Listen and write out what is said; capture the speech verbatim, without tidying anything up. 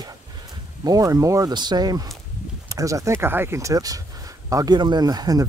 More and more of the same. As I think of hiking tips, I'll get them in the, in the